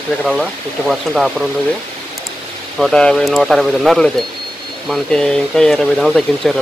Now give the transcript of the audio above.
ఇక్కడ 50% ఆఫర్ ఉంది. 150, 160 దినార్లు ఇది. మనకి ఇంకా 20 దినాలు తగ్గించారు.